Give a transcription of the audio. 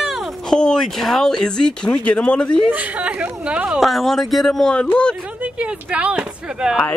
Holy cow, Izzy, can we get him one of these? I don't know. I want to get him one. Look. I don't think he has balance for that.